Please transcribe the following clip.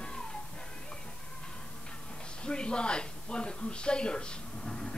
Street Life van de Crusaders.